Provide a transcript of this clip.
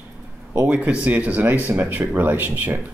Or we could see it as an asymmetric relationship.